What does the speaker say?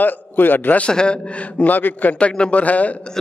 कोई एड्रेस है, ना कोई कंटैक्ट नंबर है।